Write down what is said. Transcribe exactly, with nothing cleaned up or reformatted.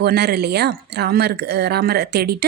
போனார் இல்லையா, ராமர் ராமரை தேடிட்டு.